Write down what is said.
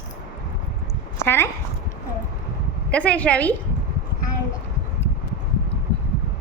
छान आहे. कसं आहे श्रावी?